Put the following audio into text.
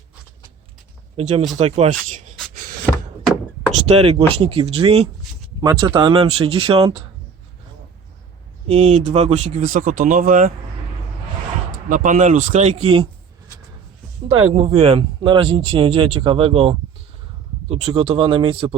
Będziemy tutaj kłaść cztery głośniki w drzwi, maczeta MM60 i dwa głośniki wysokotonowe. Na panelu skrejki. No tak jak mówiłem, na razie nic się nie dzieje ciekawego. Tu przygotowane miejsce pod